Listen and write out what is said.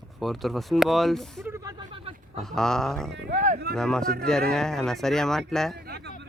Fourth ஒரு first balls. ஆஹா, வேகமாக சுற்றிட்டாருங்க, ஆனால் சரியாக மாட்டல.